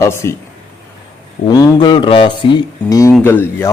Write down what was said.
ராசி. உங்கள் ராசி நீங்கள்.